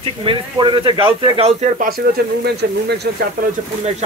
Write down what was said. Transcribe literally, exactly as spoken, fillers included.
ঠিক মিনিট পরে রয়েছে গাউসিয়া, গাউসিয়ার পাশে রয়েছে নূর ম্যানশন, নূর ম্যানশন চারতলা হচ্ছে পূর্ণিমা।